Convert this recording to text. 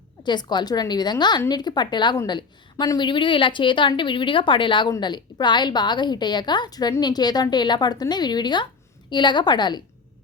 చేసుకోవాలి. చూడండి, ఈ విధంగా అన్నిటికీ పట్టేలాగా ఉండాలి. మనం విడివిడిగా ఇలా చేత అంటే విడివిడిగా పడేలాగా ఉండాలి. ఇప్పుడు ఆయిల్ బాగా హీట్ అయ్యాక చూడండి, నేను చేత అంటే ఎలా పడుతున్నాయి, విడివిడిగా ఇలాగా పడాలి.